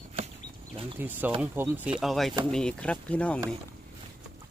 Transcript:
หลังที่สองผมสิเอาไว้ตรงนี้ครับพี่น้องนี่